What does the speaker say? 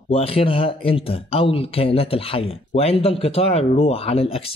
وآخرها أنت أو الكائنات الحية. وعند انقطاع الروح عن الأجساد.